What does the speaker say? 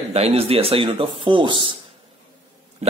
Dyne is the SI unit of force.